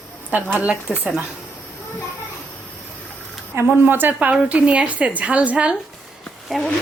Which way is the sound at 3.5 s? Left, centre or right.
Right.